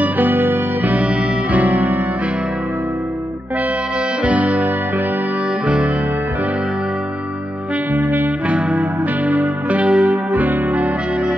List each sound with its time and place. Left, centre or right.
0.0 s music: right
4.2 s music: right
7.9 s music: right
8.5 s music: right